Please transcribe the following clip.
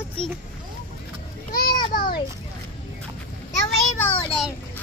Rainbow. The rainbow there.